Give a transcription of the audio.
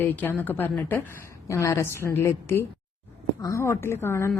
കഴിക്കാന്നൊക്കെ പറഞ്ഞിട്ട് ഞങ്ങൾ ആ റെസ്റ്റോറൻറ്റിലെത്തി. ആ ഹോട്ടൽ കാണാൻ.